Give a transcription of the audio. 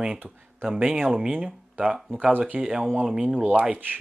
Também em alumínio, tá? No caso aqui é um alumínio light.